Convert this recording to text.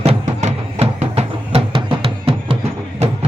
(no speech)